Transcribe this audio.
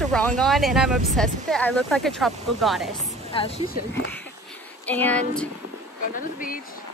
Sarong on and I'm obsessed with it. I look like a tropical goddess. As she should. And going down to the beach.